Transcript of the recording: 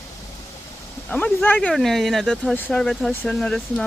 Ama güzel görünüyor yine de taşlar ve taşların arasından.